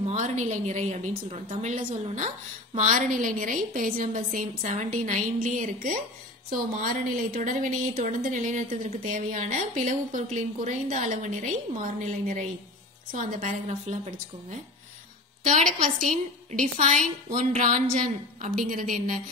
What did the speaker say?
மாறுநிலை நிறை அப்படின்னு சொல்றோம். தமிழ்ல சொல்லணும்னா மாறுநிலை நிறை, page number same 79லயே இருக்கு. ஸோ மாறுநிலை தொடர்வினையை தொடர்ந்து நிலைநிறுத்துவதற்கு தேவையான பிளவு பொருட்களின் குறைந்த அளவு நிறை மாறுநிலை நிறை. ஸோ அந்த பேராகிராஃப்லாம் படிச்சுக்கோங்க. Third question, define one Ranjan அப்படிங்கிறது என்ன?